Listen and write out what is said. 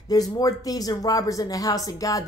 There's more thieves and robbers in the house of God.